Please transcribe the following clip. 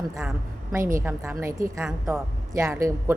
ำถาม ไม่มีคำถามในที่ค้างตอบ อย่าลืมกด